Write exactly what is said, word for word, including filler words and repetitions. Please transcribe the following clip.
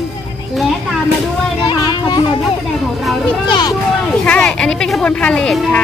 และตามมาด้วยนะคะขบวนนักแสดงของเราเริ่มด้วย ใช่ อันนี้เป็นขบวนพาเหรดค่ะ